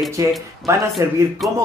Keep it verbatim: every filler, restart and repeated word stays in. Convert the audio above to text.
Leche van a servir como